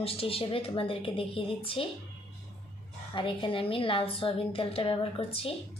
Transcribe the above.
মিষ্টি হিসেবে তোমাদেরকে দেখিয়ে দিচ্ছি। আর এখানে আমি লাল সয়াবিন তেলটা ব্যবহার করছি।